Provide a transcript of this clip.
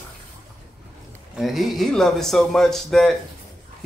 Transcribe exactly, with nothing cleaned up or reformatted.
And he, he loved it so much that